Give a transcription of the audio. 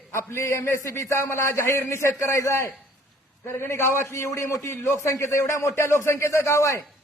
आपली MSCBचा मला जाहीर निषेध करायचा आहे. करगणी गावातली एवढी मोठी लोकसंख्येचं, एवढ्या मोठ्या लोकसंख्येचं गाव आहे.